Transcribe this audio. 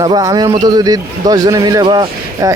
বা আমার মতো যদি 10 জনে মিলে বা।